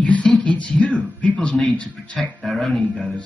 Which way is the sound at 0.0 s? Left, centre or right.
Left.